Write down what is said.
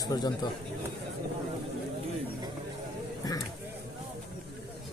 পর্যন্ত।